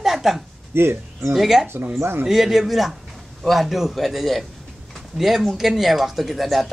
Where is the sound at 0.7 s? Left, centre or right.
Right.